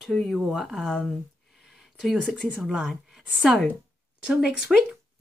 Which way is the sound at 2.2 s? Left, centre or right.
Centre.